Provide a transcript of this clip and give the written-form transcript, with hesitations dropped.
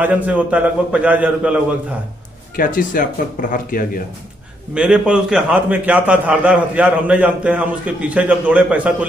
महाजन से होता है, लगभग 50,000 रुपया लगभग था। क्या चीज से आप पर प्रहार किया गया? मेरे पर उसके हाथ में क्या था धारदार हथियार हम नहीं जानते हैं। हम उसके पीछे जब दौड़े पैसा तो।